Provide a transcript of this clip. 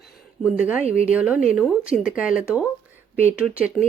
ముందుగా ఈ వీడియోలో నేను చింతకాయలతో బీట్రూట్ చట్నీ.